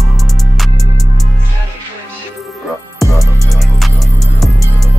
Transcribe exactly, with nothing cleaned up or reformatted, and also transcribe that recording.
(no speech)